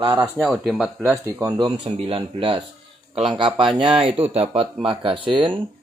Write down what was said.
Larasnya OD14 di kondom 19. Kelengkapannya itu dapat magasin.